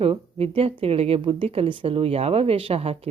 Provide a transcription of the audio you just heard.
ವಿದ್ಯಾರ್ಥಿಗಳಿಗೆ ಬುದ್ಧಿ ಕಲಿಸಲು ಯಾವ ವೇಷ ಹಾಕಿ.